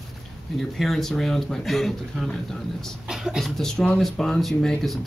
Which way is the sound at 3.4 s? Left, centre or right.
Centre.